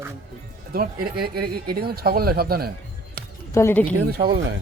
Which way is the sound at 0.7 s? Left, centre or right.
Right.